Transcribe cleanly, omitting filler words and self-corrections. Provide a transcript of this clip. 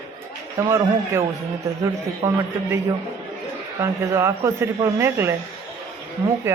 તમારું શું કહેવું છે મિત્રો? જરૂરથી કોમેન્ટ કરી દેજો, કારણ કે જો આખો શ્રીફળ મેકલે મૂકે.